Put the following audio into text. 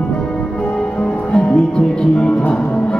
見てきた。